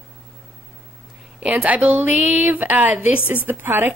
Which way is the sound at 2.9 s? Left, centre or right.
Centre.